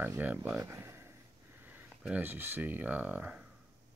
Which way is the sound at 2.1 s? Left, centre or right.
Right.